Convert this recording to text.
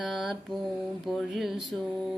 பூம்பொழில்.